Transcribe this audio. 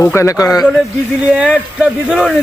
ওখানে আসলে বিজলি একটা বিজলিও।